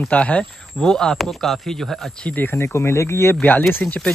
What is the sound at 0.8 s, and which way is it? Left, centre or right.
Speech, centre.